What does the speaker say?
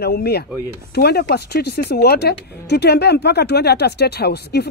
Naumia. Oh, yes. Tuende kwa street sisi wote, tutembee mpaka tuende hata State House. If